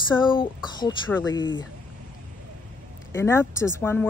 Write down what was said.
So culturally inept is one